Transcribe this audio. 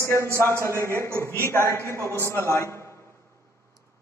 के अनुसार चलेंगे तो V directly proportional I।